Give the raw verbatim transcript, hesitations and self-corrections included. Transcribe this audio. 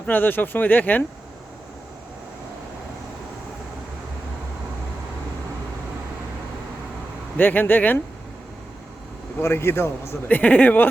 আপনারা তো সবসময় দেখেন। দেখেন দেখেন। পরে কি দাও।